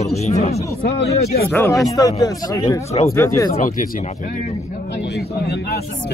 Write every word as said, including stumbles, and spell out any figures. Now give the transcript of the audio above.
سبعة وثلاثين سبعة وثلاثين عطيني.